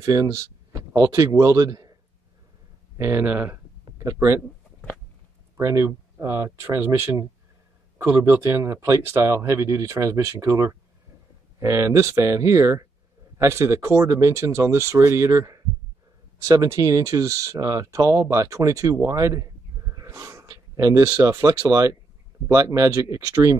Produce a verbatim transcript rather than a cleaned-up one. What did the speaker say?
Fins, all TIG welded, and uh, got brand, brand new uh, transmission cooler built in, a plate style heavy duty transmission cooler. And this fan here, actually the core dimensions on this radiator, seventeen inches uh, tall by twenty-two wide. And this uh, Flexalite Black Magic Extreme